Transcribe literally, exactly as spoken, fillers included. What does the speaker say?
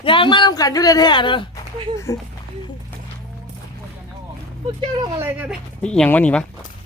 ยางมาทำกันอยู่แท้ๆนะ พวกเจ้าทำอะไรกัน เฮ้ยอิหยังวะนี่วะ